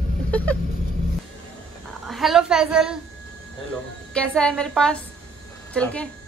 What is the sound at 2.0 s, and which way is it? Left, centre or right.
Speech, centre.